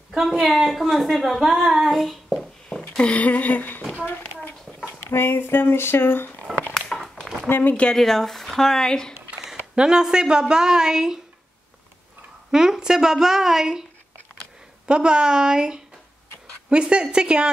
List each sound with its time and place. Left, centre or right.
0.2 s a woman's voice: centre
3.0 s a sound: left
4.8 s speech: left
6.7 s a sound: centre
7.4 s speech: left
7.9 s speech: centre
9.8 s a woman's voice: centre
12.4 s a woman's voice: centre
14.9 s a woman's voice: centre